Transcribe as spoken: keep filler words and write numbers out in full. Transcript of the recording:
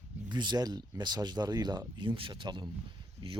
Güzel mesajlarıyla yumuşatalım.